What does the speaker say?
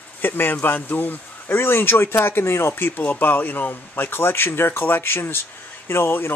Hitman Von Doom. I really enjoy talking to, you know, people about, you know, my collection, their collections, you know,